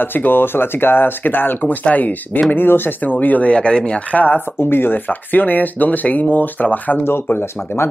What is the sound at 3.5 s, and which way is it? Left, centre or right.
Speech, left.